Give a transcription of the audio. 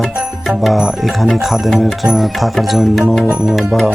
বা এখানে খাদেমের থাকার জন্য বা।